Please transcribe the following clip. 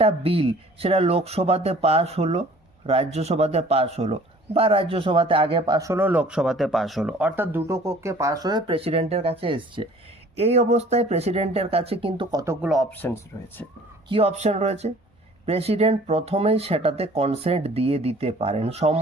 বিল সেটা লোকসভাতে পাশ হলো, রাজ্যসভাতে পাশ হলো, বা রাজ্যসভাতে আগে পাশ হলো, লোকসভাতে পাশ হলো, অর্থাৎ দুটো কক্ষে পাশ হয়ে প্রেসিডেন্টের কাছে এসছে। এই অবস্থায় প্রেসিডেন্টের কাছে কিন্তু কতগুলো অপশনস রয়েছে। কি অপশন রয়েছে? প্রেসিডেন্ট প্রথমেই সেটাতে কনসেন্ট দিয়ে দিতে পারেন।